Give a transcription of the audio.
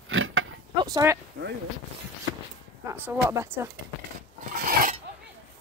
Oh, sorry. No, you're right. That's a lot better.